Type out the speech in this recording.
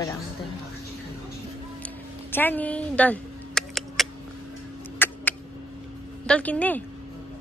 आउँदैन। छ्यानी डल डल किन्ने।